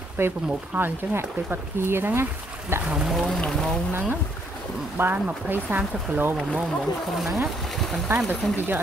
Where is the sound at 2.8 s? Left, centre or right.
Centre.